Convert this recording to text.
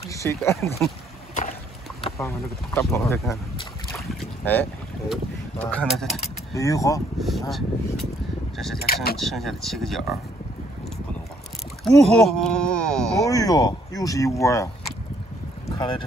谁干的？翻翻这个大宝再看。哎，我看到这，哎呦好，这是它剩下的7个角，不能挖。哦吼！哎呦，又是一窝呀！看来这。